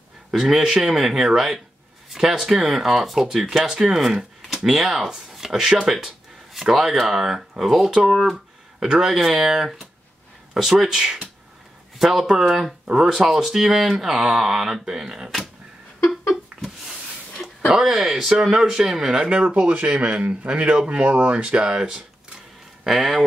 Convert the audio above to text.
There's gonna be a Shaymin in here, right? Cascoon, oh, I pulled two. Cascoon, Meowth, a Shuppet, Gligar, a Voltorb, a Dragonair, a Switch, a Pelipper, a Reverse Holo Steven, oh, and a Banette. Okay, so no Shaymin. I've never pulled a Shaymin. I need to open more Roaring Skies. And